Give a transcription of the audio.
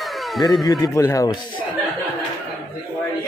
Very beautiful house.